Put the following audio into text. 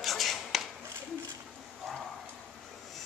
Okay.